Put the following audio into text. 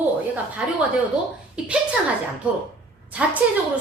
얘가 발효가 되어도 이 팽창하지 않도록 자체적으로.